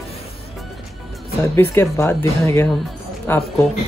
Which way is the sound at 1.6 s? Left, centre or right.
Centre.